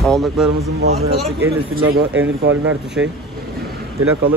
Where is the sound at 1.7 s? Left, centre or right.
Right.